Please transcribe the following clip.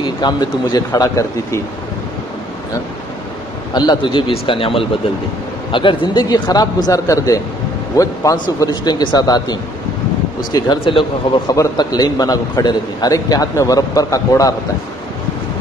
के काम में तू मुझे खड़ा करती थी। अल्लाह तुझे भी इसका नियामल बदल दे। अगर ज़िंदगी ख़राब गुजार कर दे, वो 500 फरिश्तों के साथ आती, उसके घर से लोग खबर तक लाइन बना को खड़े रहती, हर एक के हाथ में वरब्बर का कोड़ा रहता है।